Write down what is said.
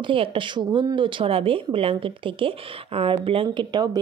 থেকে একটা সুগন্ধ ছড়াবে ব্ল্যাঙ্কেট থেকে। আর ব্ল্যাঙ্কেটটাও।